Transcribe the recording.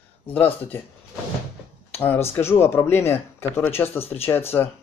Здравствуйте. Расскажу о проблеме, которая часто встречается.